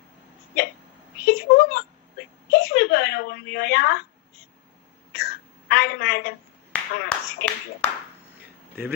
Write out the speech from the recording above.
Ya, hiç mi böyle olmuyor ya? Aldım aldım. Tamam, sıkıntı yok. Tebrik.